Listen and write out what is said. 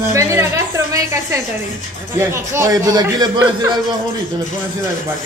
Venir a Gastro Medical Center. Bien. Oye, pero aquí le puedo decir algo a Jorgito, le puedo decir algo para que